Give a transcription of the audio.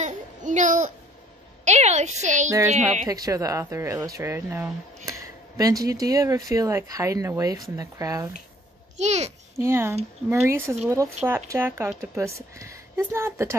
No illustrator. There is no picture of the author or illustrator, no. Benji, do you ever feel like hiding away from the crowd? Yeah. Yeah. Maurice is a little flapjack octopus. Is not the type.